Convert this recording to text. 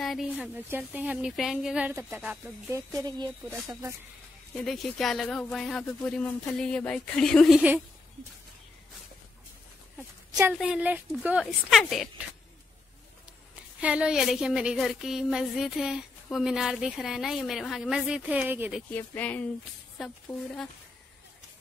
हम लोग चलते हैं अपनी फ्रेंड के घर, तब तक आप लोग देखते रहिए पूरा सफ़र। ये देखिए क्या लगा हुआ है यहाँ पे, पूरी मूंगफली, ये बाइक खड़ी हुई है। चलते हैं, let's go started. Hello, ये देखिए मेरी घर की मस्जिद है, वो मीनार दिख रहा है ना, ये मेरे वहाँ की मस्जिद है। ये देखिए फ्रेंड्स सब पूरा।